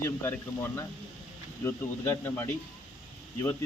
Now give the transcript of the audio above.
Museum ಕಾರ್ಯಕ್ರಮವನ್ನು ಇವತ್ತು ಉದ್ಘಾಟನೆ ಮಾಡಿ ಇವತ್ತಿನ.